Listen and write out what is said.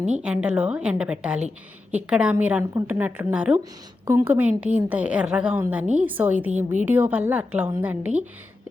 ఎండలో ఎండబెట్టాలి. ఇక్కడ మీరు అనుకుంటున్నట్లున్నారు కుంకుమ ఏంటి ఇంత ఎర్రగా ఉందని. సో ఇది వీడియో వల్ల అట్లా ఉందండి.